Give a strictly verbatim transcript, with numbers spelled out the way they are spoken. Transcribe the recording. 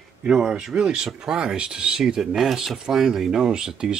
You know, I was really surprised to see that NASA finally knows that these